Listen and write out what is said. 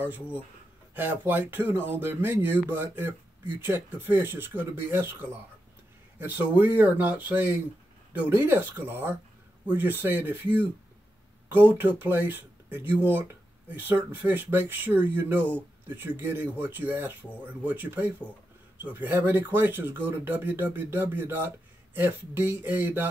Will have white tuna on their menu, but if you check the fish, it's going to be escolar. And so we are not saying don't eat escolar. We're just saying if you go to a place and you want a certain fish, make sure you know that you're getting what you ask for and what you pay for. So if you have any questions, go to www.fda.gov.